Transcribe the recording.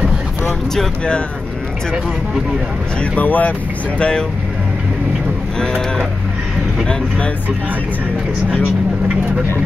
From Ethiopia, Tuku. She's my wife, Sintayo. And nice to visit you.